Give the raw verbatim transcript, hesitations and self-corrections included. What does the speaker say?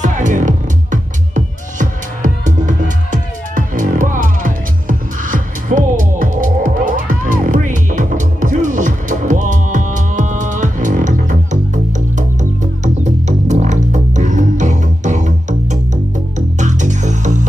Second. Five, four, three, two, one.